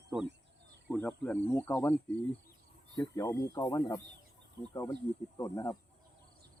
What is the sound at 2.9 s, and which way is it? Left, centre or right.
Speech, centre.